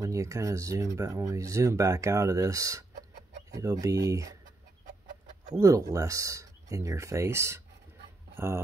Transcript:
When you kind of zoom back, when we zoom back out of this, it'll be a little less in your face.